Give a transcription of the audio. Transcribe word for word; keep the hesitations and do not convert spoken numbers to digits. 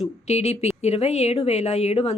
TDP ఇరవై ఏడు వేల ఏడు వందల.